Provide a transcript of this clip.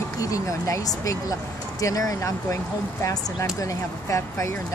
Eating a nice big dinner, and I'm going home fast, and I'm going to have a fat fire. And